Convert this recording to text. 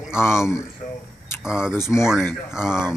This morning.